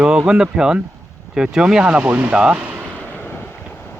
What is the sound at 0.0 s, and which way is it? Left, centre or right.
Speech, centre.